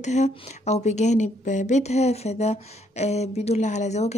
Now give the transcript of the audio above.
أو بجانب بيتها، فده بيدل على زواجها.